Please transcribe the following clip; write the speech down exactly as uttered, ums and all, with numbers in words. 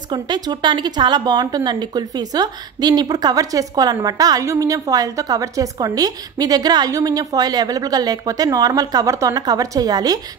చేసుకుంటే చూడటానికి చాలా బాగుంటుందండి కుల్ఫీస్. దీన్ని ఇప్పుడు కవర్ చేసుకోవాలన్నమాట. అల్యూమినియం ఫాయిల్తో కవర్ చేసుకోండి. మీ దగ్గర అల్యూమినియం ఫాయిల్ అవైలబుల్గా లేకపోతే నార్మల్ కవర్తో కవర్ చేయాలి.